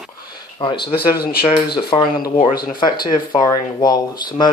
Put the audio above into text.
Alright, so this evidence shows that firing underwater is ineffective, firing while submerged.